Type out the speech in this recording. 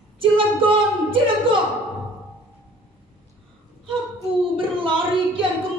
Cilegon, Cilegon. Aku berlari kian.